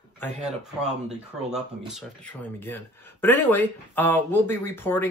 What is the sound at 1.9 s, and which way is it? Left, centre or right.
Speech, centre.